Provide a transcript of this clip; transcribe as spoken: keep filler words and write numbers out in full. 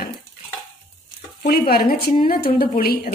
புளி பாருங்க, சின்ன துண்டு புளி.